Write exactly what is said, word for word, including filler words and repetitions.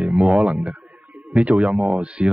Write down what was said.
冇可能嘅。你做任何事。